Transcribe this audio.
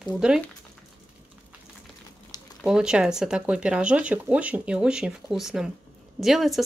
Пудрой. Получается такой пирожочек очень и очень вкусным. Делается